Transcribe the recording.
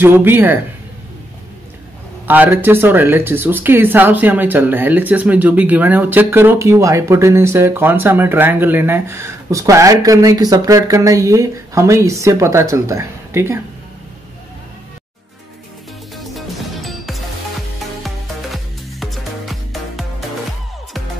जो भी है RHS और LHS उसके हिसाब से हमें चलना है। LHS में जो भी गिवन है वो चेक करो कि वो हाइपोटेनस है, कौन सा हमें ट्रायंगल लेना है, उसको ऐड करना है कि सब्ट्रैक्ट करना है, ये हमें इससे पता चलता है, ठीक है।